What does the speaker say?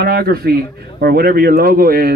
Iconography or whatever your logo is.